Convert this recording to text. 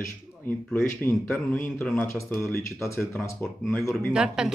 Deci Ploieștiul intern nu intră în această licitație de transport. Noi vorbim acum.